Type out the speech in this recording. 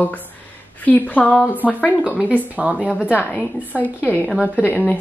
A few plants. My friend got me this plant the other day. It's so cute, and I put it in this